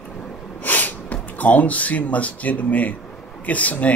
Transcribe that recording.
कौन सी मस्जिद में किसने।